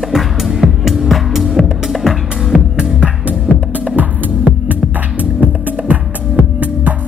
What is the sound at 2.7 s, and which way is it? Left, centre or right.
Music, right.